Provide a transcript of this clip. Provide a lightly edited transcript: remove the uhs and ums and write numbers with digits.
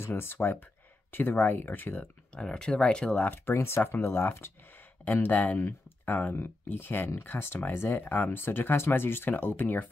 Just going to swipe to the right or to the, I don't know, to the right, to the left, bring stuff from the left, and then you can customize it. So to customize it, you're just going to open your